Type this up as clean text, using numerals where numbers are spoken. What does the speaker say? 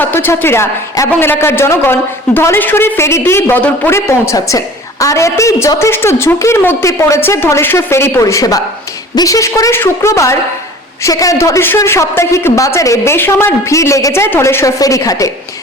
ছাত্রছাত্রীরা এবং এলাকার জনগণ ধলেশ্বরী ফেরি দিয়ে বদরপুরে পৌঁছাচ্ছেন। আর এতেই যথেষ্ট ঝুঁকির মধ্যে পড়েছে ধলেশ্বর ফেরি পরিষেবা। বিশেষ করে শুক্রবার সেখানে ধলেশ্বর সাপ্তাহিক বাজারে বেসামার ভিড় লেগে যায় ধলেশ্বর ফেরিঘাটে।